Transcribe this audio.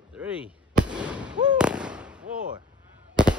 3, woo, 4.